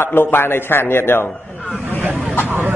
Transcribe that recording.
លោកបានឲ្យឆាន់ញាតិញោម។